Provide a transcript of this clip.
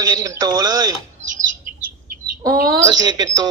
เห็นเป็นโตเลย โอ้ เพิ่นสิเห็นเป็นโต